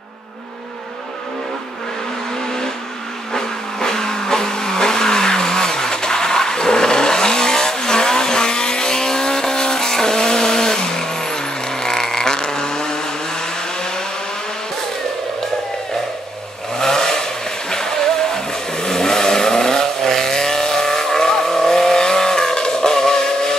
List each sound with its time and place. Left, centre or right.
3.3 s vehicle: centre
16.7 s vehicle: centre